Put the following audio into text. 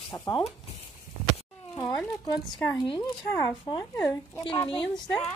Tá bom? Olha quantos carrinhos, Rafa. Olha, que lindos, né?